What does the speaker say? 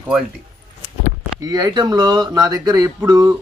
Quality. ఈ ఐటెంలో నా దగ్గర ఎప్పుడు